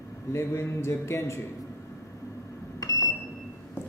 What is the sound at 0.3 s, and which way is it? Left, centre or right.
Speech, left.